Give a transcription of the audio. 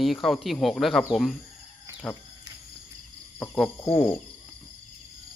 นี้เข้าที่6นะครับผม ครับ ประกบคู่